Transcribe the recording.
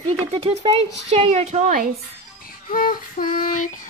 If you get the Tooth Fairy, share your toys. Oh, fine.